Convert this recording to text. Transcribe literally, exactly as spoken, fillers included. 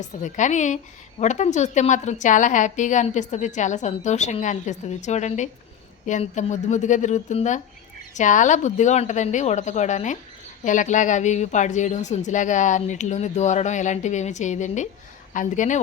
కానీ ఉడతను చూస్తే మాత్రం చాలా హ్యాపీగా అనిపిస్తుంది, చాలా సంతోషంగా అనిపిస్తుంది. చూడండి ఎంత ముద్దు ముద్దుగా తిరుగుతుందో, చాలా బుద్ధిగా ఉంటుందండి ఉడత కూడానే. ఎలకలాగా అవి ఇవి పాడు చేయడం, సుంచులాగా అన్నిటిలోని దూరడం ఇలాంటివి ఏమీ చేయదండి. అందుకనే.